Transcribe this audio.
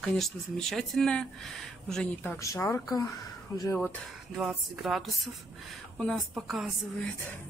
Конечно, замечательная. Уже не так жарко. Уже вот 20 градусов у нас показывает.